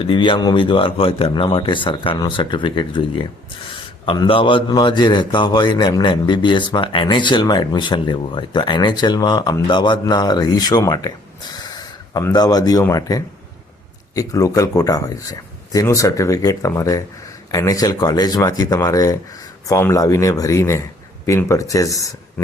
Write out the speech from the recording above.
દિવ્યાંગ ઉમેદવાર હોય તો એમના માટે સરકારનું સર્ટિફિકેટ જોઈએ. અમદાવાદમાં જે રહેતા હોય ને એમને એમબીબીએસમાં એનએચએલમાં એડમિશન લેવું હોય તો એનએચએલમાં અમદાવાદના રહીશો માટે, અમદાવાદીઓ માટે એક લોકલ કોટા હોય છે. તેનું સર્ટિફિકેટ તમારે એનએચએલ કોલેજમાંથી તમારે ફોર્મ લાવીને, ભરીને, પિન પરચેઝની.